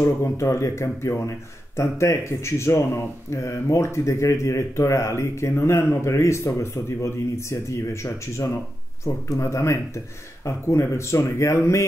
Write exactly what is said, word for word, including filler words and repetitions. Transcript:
Controlli a campione, tant'è che ci sono eh, molti decreti rettorali che non hanno previsto questo tipo di iniziative, cioè ci sono fortunatamente alcune persone che almeno